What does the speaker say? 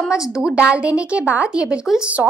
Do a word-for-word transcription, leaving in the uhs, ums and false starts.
चम्मच दूध डाल देने के बाद ये बिल्कुल सॉफ्ट।